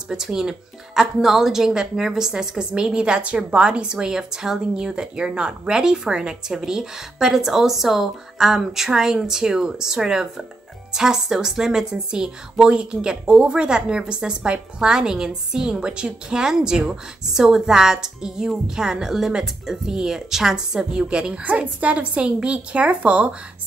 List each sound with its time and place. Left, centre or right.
0.1 s a woman's voice: centre